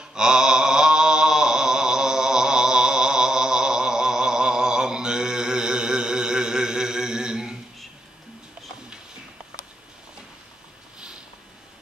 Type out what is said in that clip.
Amen.